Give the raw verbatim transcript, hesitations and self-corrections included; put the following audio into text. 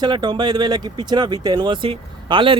లక్షల తొంభై ఐదు వేలకి ఇప్పించిన విత్ ఎన్ఓసి. ఆలే.